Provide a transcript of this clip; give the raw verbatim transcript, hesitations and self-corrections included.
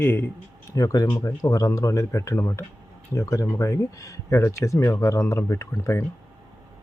ఈ యొక్క నిమ్మకాయకి ఒక రంధ్రం అనేది పెట్టండి అనమాట. ఈ యొక్క నిమ్మకాయకి ఇక్కడ వచ్చేసి మీరు ఒక రంధ్రం పెట్టుకోండి పైన.